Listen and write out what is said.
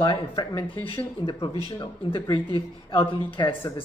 And fragmentation in the provision of integrative elderly care services.